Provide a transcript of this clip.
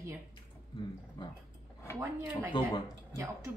Here. Yeah. 1 year like that. October. Yeah, October.